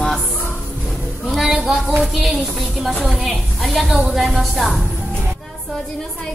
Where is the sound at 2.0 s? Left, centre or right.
Centre.